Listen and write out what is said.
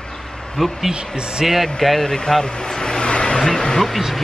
Wirklich sehr geile Recaro-Sitze. Die sind wirklich